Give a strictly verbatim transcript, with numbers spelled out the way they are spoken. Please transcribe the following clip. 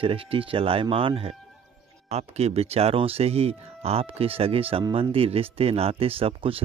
सृष्टि चलायमान है। आपके विचारों से ही आपके सगे संबंधी, रिश्ते नाते सब कुछ।